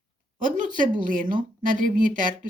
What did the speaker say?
Одну цибулину на дрібні тертушки.